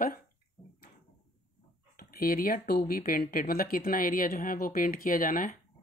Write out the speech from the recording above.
पर। Area to be painted मतलब कितना एरिया जो है वो पेंट किया जाना है।